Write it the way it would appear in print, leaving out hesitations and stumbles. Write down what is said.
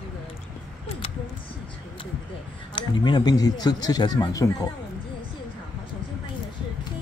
里面的冰淇淋吃起来是蛮顺口。